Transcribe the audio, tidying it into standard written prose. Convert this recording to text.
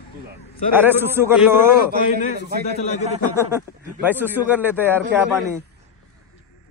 अरे सुसु कर लो, सीधा चला के दिखा भाई, सुसु कर लेते यार, क्या पानी।